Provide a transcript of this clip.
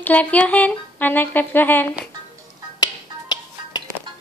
Clap your hand. Mana clap your hand?